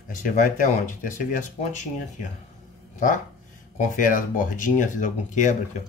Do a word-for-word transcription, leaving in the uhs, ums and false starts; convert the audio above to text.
Aí você vai até onde? Até você ver as pontinhas aqui, ó. Tá? Confere as bordinhas, se algum quebra aqui, ó.